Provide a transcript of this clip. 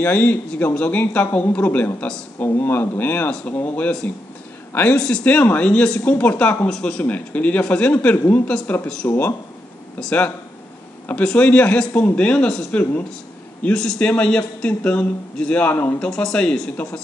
E aí, digamos, alguém está com algum problema, está com alguma doença, com alguma coisa assim. Aí o sistema iria se comportar como se fosse o médico. Ele iria fazendo perguntas para a pessoa, tá certo? A pessoa iria respondendo essas perguntas e o sistema ia tentando dizer: ah, não, então faça isso, então faça.